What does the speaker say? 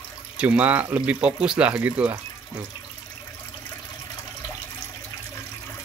Cuma lebih fokus lah gitu lah. Tuh.